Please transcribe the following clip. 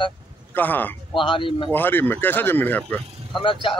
कहाँ? वहारी में। वहारी में। कैसा जमीन है आपका? हमरा।